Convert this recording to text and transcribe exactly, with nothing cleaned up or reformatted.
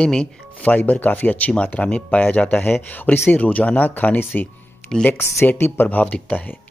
में फाइबर काफ़ी अच्छी मात्रा में पाया जाता है और इसे रोजाना खाने से लैक्सेटिव प्रभाव दिखता है।